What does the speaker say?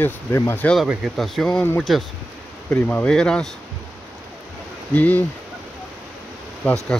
Es demasiada vegetación, muchas primaveras y las